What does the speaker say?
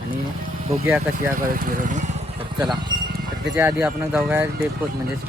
आणि बघूया कशी या कळस मिरवणूक. तर चला, तर त्याच्या आधी आपण जाऊया डेपोत म्हणजे.